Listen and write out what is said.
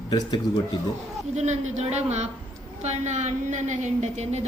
Dress ತೆಗೆದು ಕೊಟ್ಟಿದ್ದು. ಇದು ನಂದು ದೊಡ್ಡಮ್ಮ, ಅಪ್ಪನ ಅಣ್ಣನ ಹೆಂಡತಿ, ಅಂದರೆ.